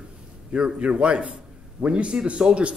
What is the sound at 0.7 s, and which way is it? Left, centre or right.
A man's voice, right.